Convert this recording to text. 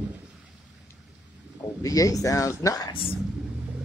Old V8 sounds nice.